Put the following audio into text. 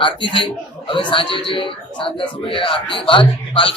આરતી થઈ. હવે સાંજે જે સાંજના સમયે આરતી બાદ પાલખી.